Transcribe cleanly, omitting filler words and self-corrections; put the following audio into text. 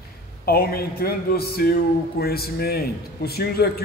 aumentando o seu conhecimento. Possuímos aqui